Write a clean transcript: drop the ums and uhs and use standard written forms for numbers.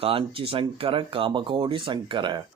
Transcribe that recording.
Kanchi Sankara Kamakoti Sankara.